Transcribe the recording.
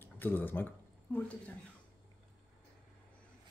Co to za smak? Multiwitamina.